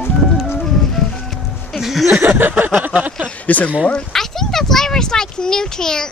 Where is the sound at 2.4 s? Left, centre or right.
Right.